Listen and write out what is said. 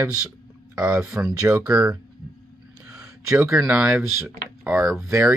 Knives from Joker. Joker knives are very